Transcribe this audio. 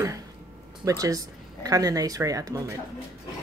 Which is kind of nice right at the moment.